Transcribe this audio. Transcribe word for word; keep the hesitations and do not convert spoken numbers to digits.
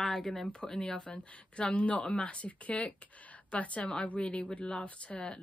Bag and then put in the oven, because I'm not a massive cook, but um, I really would love to.